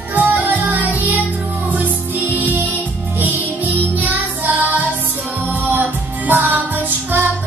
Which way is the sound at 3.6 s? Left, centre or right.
Right.